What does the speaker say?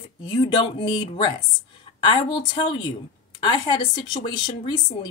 You don't need rest. I will tell you, I had a situation recently.